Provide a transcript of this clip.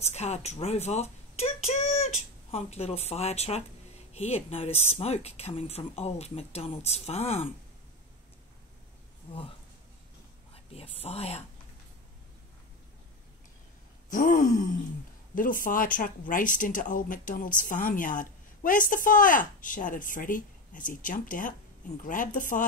Car drove off. Toot toot, honked Little Fire Truck. He had noticed smoke coming from Old MacDonald's farm. Oh, might be a fire. Vroom! Little Fire Truck raced into Old MacDonald's farmyard. "Where's the fire?" shouted Freddie as he jumped out and grabbed the fire